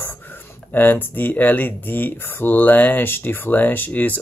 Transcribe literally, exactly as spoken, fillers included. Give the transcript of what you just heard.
And the L E D flash, the flash is